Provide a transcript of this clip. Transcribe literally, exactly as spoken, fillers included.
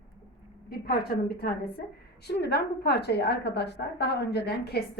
Bir parçanın bir tanesi. Şimdi ben bu parçayı arkadaşlar daha önceden kestim.